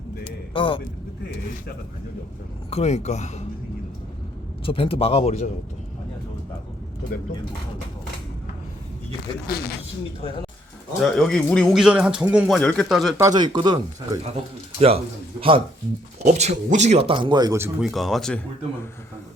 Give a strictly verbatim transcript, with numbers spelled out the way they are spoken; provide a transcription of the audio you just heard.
근데 어. 벤트 끝에 L자가 단열이 없잖아. 그러니까 물 생기는 거. 저 벤트 막아버리자 저것도. 아니야, 저거 나서. 저 냅둬? 얘 녹아서 이게 벤트는 이십 미터에 하나. 자, 여기 우리 오기 전에 한 전공구 한 열 개 따져 따져 있거든. 그러니까 다섯 야, 한 업체 오지게 왔다 간 거야 이거 지금 보니까 맞지? 올 때마다 갔던 거야.